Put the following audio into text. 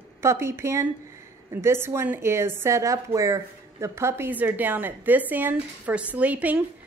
Puppy pen. And this one is set up where the puppies are down at this end for sleeping.